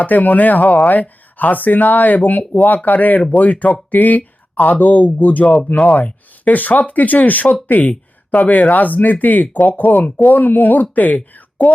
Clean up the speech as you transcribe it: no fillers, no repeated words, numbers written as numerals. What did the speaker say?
তাতে মনে হয় হাসিনা এবং ওয়াকারের বৈঠকটি আদৌ গুজব নয়। এ সব কিছুই সত্যি। তবে রাজনীতি কখন কোন মুহূর্তে কোন